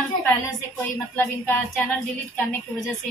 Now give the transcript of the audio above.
पहले से कोई मतलब इनका चैनल डिलीट करने की वजह से।